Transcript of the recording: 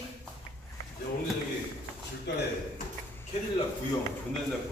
야, 오늘 저기 길가에 캐딜락 구형 존나 옛날.